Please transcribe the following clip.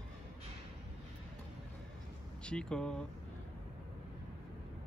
Chico.